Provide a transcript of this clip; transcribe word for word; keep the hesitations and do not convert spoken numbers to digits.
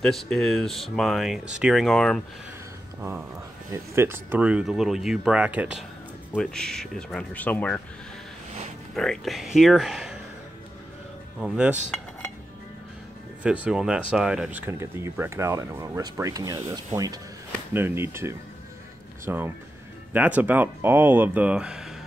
This is my steering arm. Uh, it fits through the little U bracket, which is around here somewhere. Right here on this. It fits through on that side. I just couldn't get the U bracket out. I don't want to risk breaking it at this point. No need to. So that's about all of the